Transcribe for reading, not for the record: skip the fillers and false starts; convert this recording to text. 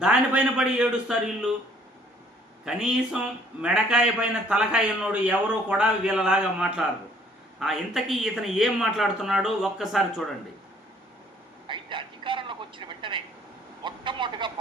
దానిపైన పడి ఏడుస్తారు వీళ్ళు. కనీసం మెడకాయ పైన తలకాయ ఉన్నోడు ఎవరో కూడా వీళ్ళలాగా మాట్లాడరు. ఇంతకీ ఇతను ఏం మాట్లాడుతున్నాడో ఒక్కసారి చూడండి. అయితే అధికారంలోకి వచ్చిన వెంటనే మొట్టమొదటిగా.